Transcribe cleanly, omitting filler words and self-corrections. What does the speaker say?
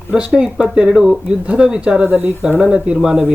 ಪ್ರಶ್ನೆ 22, ಯುದ್ಧದ ವಿಚಾರದಲ್ಲಿ ಕರ್ಣನ ತೀರ್ಮಾನವೇನು?